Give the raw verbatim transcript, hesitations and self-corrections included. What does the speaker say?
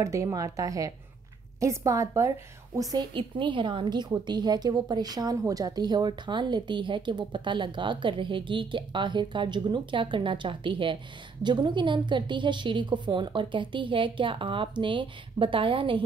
दे मारता है। इस बात पर उसे इतनी हैरानगी होती है कि वो परेशान हो जाती है और ठान लेती है कि वो पता लगा कर रहेगी कि आखिरकार जुगनू क्या करना चाहती है। जुगनू की नंद करती है शीरी को फ़ोन और कहती है, क्या आपने बताया नहीं?